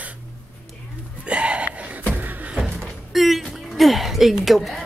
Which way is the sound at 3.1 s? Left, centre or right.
Centre.